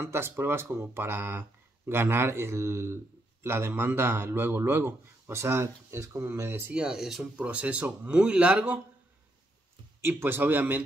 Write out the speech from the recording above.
Tantas pruebas como para ganar la demanda luego, luego. O sea, es como me decía, es un proceso muy largo y pues obviamente.